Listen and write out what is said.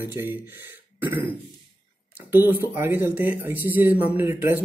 चाहिए। तो दोस्तों आगे चलते हैं। इसी सीरीज में हमने रिट्रेसमेंट।